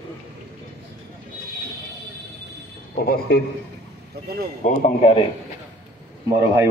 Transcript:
ଉପସ୍ଥିତ ବହୁ ସଂଖ୍ୟାରେ ମୋର ଭାଇ।